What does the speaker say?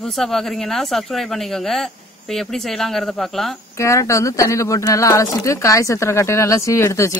புதுசாக பார்க்குறீங்கன்னா சப்ஸ்கிரைப் பண்ணிக்கோங்க. இப்போ எப்படி செய்யலாங்கிறத பார்க்கலாம். கேரட்டை வந்து தண்ணியில் போட்டு நல்லா அலசிட்டு காய் சத்துற கட்டையில நல்லா சீவி எடுத்து வச்சு.